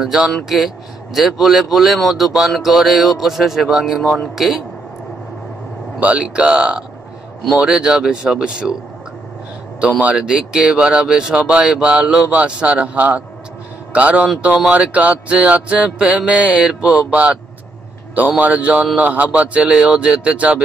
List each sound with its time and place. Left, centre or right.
0.0 s speech: centre
5.9 s speech: right
9.8 s speech: right
18.4 s speech: right